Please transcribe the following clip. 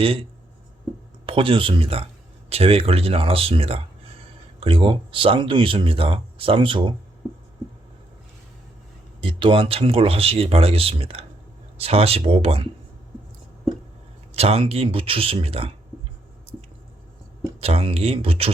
포진수입니다. 제외 걸리지는 않았습니다. 그리고 쌍둥이수입니다. 쌍수. 이 또한 참고를 하시기 바라겠습니다. 45번 장기 무출수입니다. 장기 무출.